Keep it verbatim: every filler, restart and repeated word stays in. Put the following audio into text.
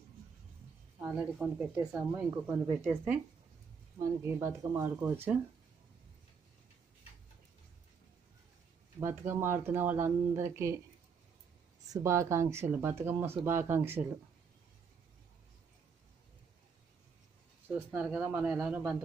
Already కొన్ని పెట్టేసాము, ఇంకో కొన్ని పెట్టేస్తే మనకి బతుకమ్మ ఆడుకోవచ్చు. బతుకమ్మ ఆడుతున్న వాళ్ళందరికీ శుభాకాంక్షలు, బతుకమ్మ శుభాకాంక్షలు. చూస్తున్నారు కదా, మనం ఎలానో బంతి.